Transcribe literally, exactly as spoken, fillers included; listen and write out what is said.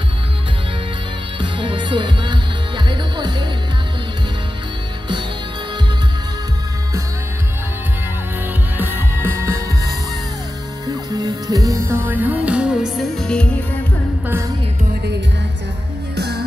โอ้สวยมากค่ะอยากให้ทุกคนได้เห็นภาพตรงนี้ คือถึงตอนเฮารู้สึกดีแต่เพิ่นไปบ่ได้อาจักยา